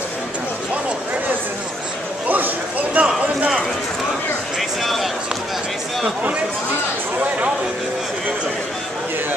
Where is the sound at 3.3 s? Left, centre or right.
Right.